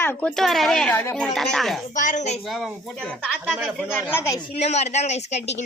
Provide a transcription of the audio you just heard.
குத்து வராரு எங்க தாத்தா. பாருங்க guys. தாத்தா கட்டிருக்காருல கைஸ், இந்த மாதிரி தான் கைஸ் கட்டிக்கணும்.